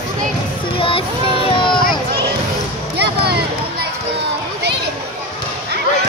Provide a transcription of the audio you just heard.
Yeah, but like, who made it?